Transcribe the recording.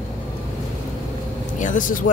Yeah, this is what